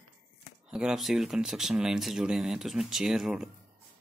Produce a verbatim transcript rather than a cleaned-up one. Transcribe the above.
अगर आप civil construction line से जुड़े हुए हैं तो उसमें चेयर रोड।